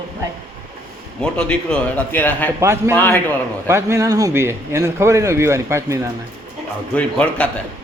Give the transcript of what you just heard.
મોટો દીકરો અત્યારે તો 5 મહિના 65 વર્ષનો છે. 5 મહિનાના શું બીએ? એને ખબર ન હોય બીવાની 5 મહિનાના. આ જોઈ ભડકાતા.